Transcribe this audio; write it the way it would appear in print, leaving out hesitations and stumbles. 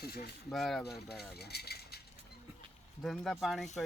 છે. બરાબર. ધંધા પાણી.